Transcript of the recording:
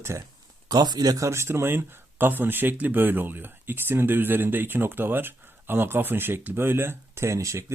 T. Gaf ile karıştırmayın. Gaf'ın şekli böyle oluyor. İkisinin de üzerinde iki nokta var. Ama gaf'ın şekli böyle, T'nin şekli.